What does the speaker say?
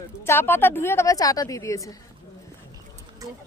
চা পাতা ধুয়ে তারপরে চাটা দিয়ে দিয়েছে।